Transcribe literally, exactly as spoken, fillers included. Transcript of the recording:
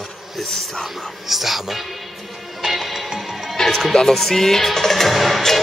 Das ist der Hammer. Das ist der Hammer. Jetzt kommt auch noch Seeed.